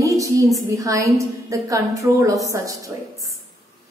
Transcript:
Genes behind the control of such traits.